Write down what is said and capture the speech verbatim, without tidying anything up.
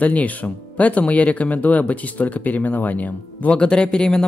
Дальнейшем. Поэтому я рекомендую обойтись только переименованием. Благодаря переименованию